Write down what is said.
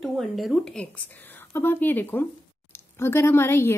2 under root x। अब आप ये देखो, अगर हमारा ये